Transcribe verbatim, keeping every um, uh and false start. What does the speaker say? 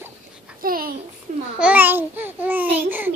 Thanks, Mom. Thanks.